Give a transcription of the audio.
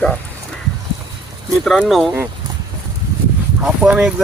मित्रांनो, आपण एक.